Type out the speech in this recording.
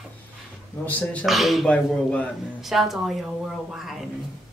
You know what I'm saying? Shout out to everybody worldwide, man. Shout out to all y'all worldwide.